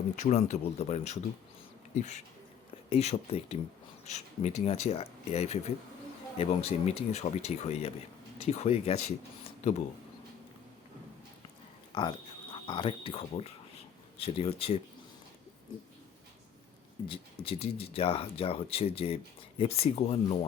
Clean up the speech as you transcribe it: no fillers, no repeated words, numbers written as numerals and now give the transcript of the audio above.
আপনি চূড়ান্ত বলতে পারেন। শুধু এই সপ্তাহে একটি মিটিং আছে এআইএফএফের এবং সেই মিটিংয়ে সবই ঠিক হয়ে যাবে, ঠিক হয়ে গেছে তবুও। আর আরেকটি খবর, সেটি হচ্ছে যেটি যা যা হচ্ছে যে এফসি গোয়ার নোয়া।